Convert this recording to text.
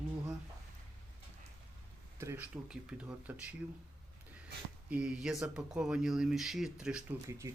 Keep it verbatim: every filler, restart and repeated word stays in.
Плуга, три штуки підгортачів. І є запаковані леміші, три штуки, ті.